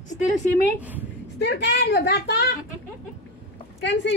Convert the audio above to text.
Still see me? Still can, batok. Can see.